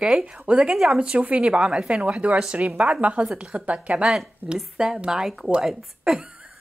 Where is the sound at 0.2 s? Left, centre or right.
Right.